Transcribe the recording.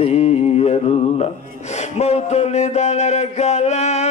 আল্লাহ মৌতলি দানের কালে।